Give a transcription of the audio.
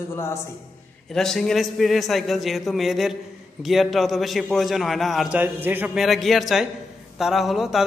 এগুলো আছে। এটা সিঙ্গেল স্পিডের সাইকেল, যেহেতু মেয়েদের গিয়ারটা অত বেশি প্রয়োজন হয় না। আর যেসব মেয়েরা গিয়ার চায় তারা হলো।